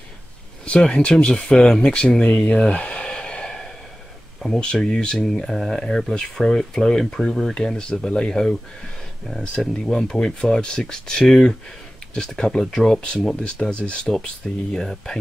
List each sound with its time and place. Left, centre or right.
0.7 s speech: left; by 7.5 s centre
7.5 s speech: centre
9.8 s speech: centre
13.4 s speech: left
14.7 s speech: centre